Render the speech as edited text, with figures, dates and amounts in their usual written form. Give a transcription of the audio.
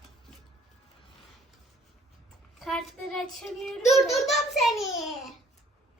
Kartları açamıyorum. Durdurdum seni.